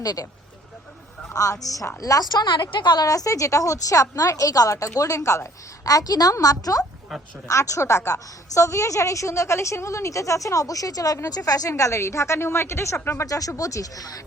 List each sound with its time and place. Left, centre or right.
0.0 s a woman's voice: left
1.3 s a woman's voice: left
7.1 s speech: centre
7.4 s a woman's voice: left
11.7 s a woman's voice: left